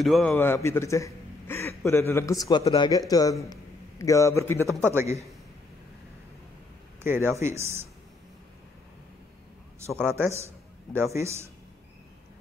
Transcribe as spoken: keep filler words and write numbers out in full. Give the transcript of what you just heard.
Doang sama Petr Cech. Udah nendang sekuat tenaga, cuman gak berpindah tempat lagi. Oke, Davis. Socrates, Davis.